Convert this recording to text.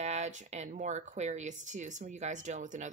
And more Aquarius too. Some of you guys dealing with another